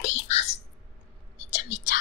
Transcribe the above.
ています。めちゃめちゃ。